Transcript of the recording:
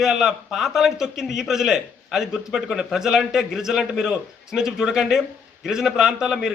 పాతాళానికి తొక్కింది ఈ ప్రజలే. అది గుర్తుపెట్టుకోండి. ప్రజలంటే గిరిజనులంటే మీరు చిన్న చూపు చూడకండి. గిరిజన ప్రాంతాల్లో మీరు.